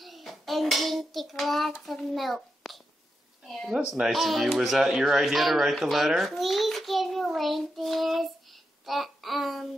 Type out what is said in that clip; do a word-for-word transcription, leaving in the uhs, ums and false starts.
And drink the glass of milk. That's nice of you. Was that your idea to write the letter? And please give the reindeers the um.